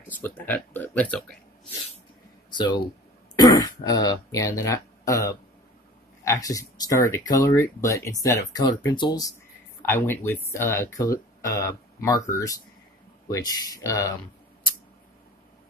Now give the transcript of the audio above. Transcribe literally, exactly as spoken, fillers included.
With that, but that's okay. So, uh, yeah, and then I uh, actually started to color it, but instead of colored pencils, I went with uh, color, uh, markers, which, um,